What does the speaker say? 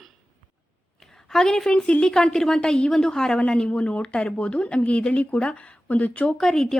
ಹಾಗೆಯೇ ಫ್ರೆಂಡ್ಸ್, ಇಲ್ಲಿ ಕಾಣ್ತಿರುವಂಥ ಈ ಒಂದು ಹಾರವನ್ನು ನೀವು ನೋಡ್ತಾ ಇರ್ಬೋದು. ನಮಗೆ ಇದರಲ್ಲಿ ಕೂಡ ಒಂದು ಚೋಕರ್ ರೀತಿಯ.